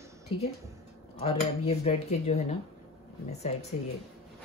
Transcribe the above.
ठीक है। और अब ये ब्रेड के जो है ना, मैं साइड से ये।